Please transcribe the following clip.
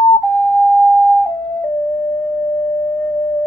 (no speech)